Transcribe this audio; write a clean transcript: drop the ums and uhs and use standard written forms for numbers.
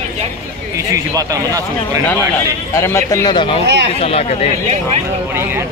इसी बात ना शूट करे। ना ना ना, अरे मैं तन्ने दिखाऊं तू किसा लागे दे।